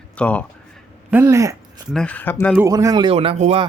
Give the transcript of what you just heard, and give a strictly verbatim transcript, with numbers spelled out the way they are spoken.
ก็ นั่นแหละนะครับนารุค่อนข้างเร็วนะ เพราะว่า